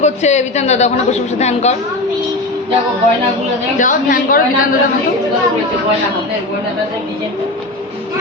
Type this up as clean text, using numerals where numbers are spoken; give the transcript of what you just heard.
করছে বিতান দাদা, ওখানে বসে বসে ধ্যান কর। দেখো গয়নাগুলো। যাও ধ্যান করো বিতান দাদা মতো। গয়না, হাতের গয়নাটা ডিজাইনটা।